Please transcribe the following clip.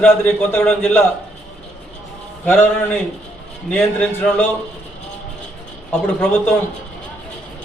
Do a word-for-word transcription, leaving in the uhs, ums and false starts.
భద్రాద్రి కొత్తగూడెం జిల్లా కరోనాని నియంత్రించడంలో అప్పుడు ప్రభుత్వం.